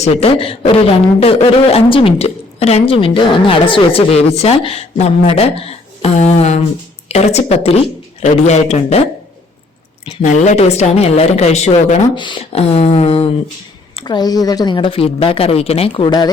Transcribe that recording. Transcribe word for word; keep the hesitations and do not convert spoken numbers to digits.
വെച്ചിട്ട് ഒരു രണ്ട് ഒരു അഞ്ച് മിനിറ്റ് ഒരു അഞ്ച് മിനിറ്റ് ഒന്ന് അടച്ചു വെച്ച് വേവിച്ചാൽ നമ്മുടെ ഇറച്ചിപ്പത്തിരി റെഡിയായിട്ടുണ്ട്. നല്ല ടേസ്റ്റാണ്, എല്ലാവരും കഴിച്ചു നോക്കണം. ട്രൈ ചെയ്തിട്ട് നിങ്ങളുടെ ഫീഡ്ബാക്ക് അറിയിക്കണേ. കൂടാതെ.